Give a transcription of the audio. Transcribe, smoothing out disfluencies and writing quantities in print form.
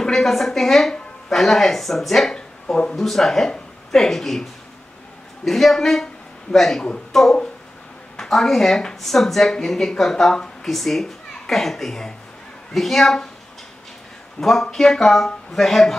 टुकड़े कर सकते हैं। पहला है सब्जेक्ट और दूसरा है प्रेडिकेट। लिख लिया आपने? Very good. तो आगे है सब्जेक्ट यानी कि कर्ता किसे कहते हैं। लिखिए आप, वाक्य का वह भाग।